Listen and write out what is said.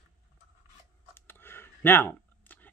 Now,